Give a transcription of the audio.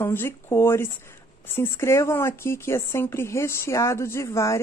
De cores. Se inscrevam aqui que é sempre recheado de várias.